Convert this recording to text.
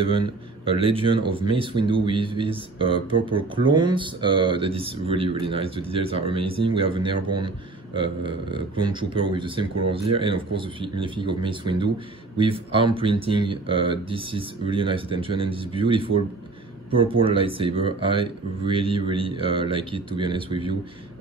A Legion of Mace Windu with his purple clones. That is really, really nice. The details are amazing. We have an airborne clone trooper with the same colors here, and of course the minifig of Mace Windu with arm printing. This is really nice attention, and this beautiful purple lightsaber. I really, really like it, to be honest with you.